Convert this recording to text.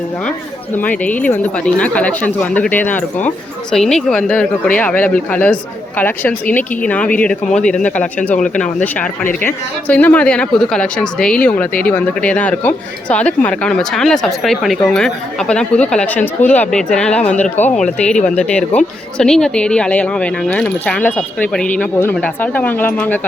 இதுதான். இந்த மாதிரி டெய்லி வந்து பார்த்திங்கன்னா கலெக்ஷன்ஸ் வந்துக்கிட்டே தான் இருக்கும். ஸோ இன்றைக்கி வந்து இருக்கக்கூடிய available colours collections, இன்றைக்கி நான் வீடியோ எடுக்கும் போது இருந்த கலெக்ஷன்ஸ் உங்களுக்கு நான் வந்து ஷேர் பண்ணியிருக்கேன். ஸோ இந்த மாதிரியான புது கலெக்ஷன்ஸ் டெய்லி உங்களை தேடி வந்துக்கிட்டே தான் இருக்கும். ஸோ அதுக்கு மறக்காம நம்ம சேனலை சப்ஸ்கிரைப் பண்ணிக்கோங்க. அப்போ தான் புது கலெக்ஷன்ஸ், புது அப்டேட்ஸ் என்னெல்லாம் வந்திருக்கோ உங்களை தேடி வந்துகிட்டே இருக்கும். ஸோ நீங்கள் தேடி அலையலாம் வேணாங்க. நம்ம சேனலை சப்ஸ்கிரைப் பண்ணிக்கிட்டீங்கன்னா போதும், நம்ம அசால்ட்டாக வாங்கலாம். வாங்க.